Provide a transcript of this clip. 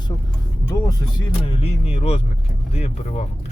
До суцільної лінії розмітки. Надаємо перевагу.